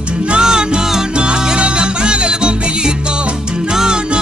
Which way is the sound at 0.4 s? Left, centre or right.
Centre.